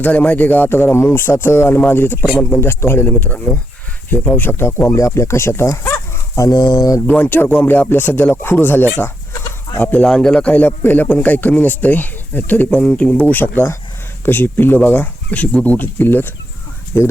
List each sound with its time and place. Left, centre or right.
0.0 s speech: left
0.9 s speech: left
2.2 s speech: left
2.6 s a man's voice: left
3.1 s speech: left
4.9 s speech: left
6.3 s speech: left
7.1 s speech: left
7.6 s speech: left
7.9 s speech: left
10.1 s a man's voice: centre
10.7 s a man's voice: left
13.3 s speech: left